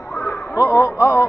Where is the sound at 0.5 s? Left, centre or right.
Left.